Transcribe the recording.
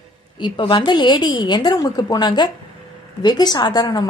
இப்ப வந்த லேடி எந்த ரூமுக்கு போனாங்க? வெகு சாதாரண.